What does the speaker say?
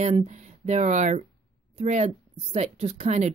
And there are threads that just kind of